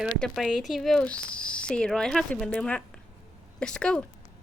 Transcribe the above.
เราจะไปที่เวล 450 เหมือนเดิมฮะ Let's go.